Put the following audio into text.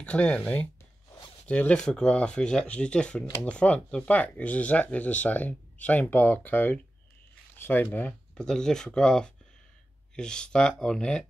Clearly, the lithograph is actually different on the front. The back is exactly the same, same barcode, same there, but the lithograph is that on it.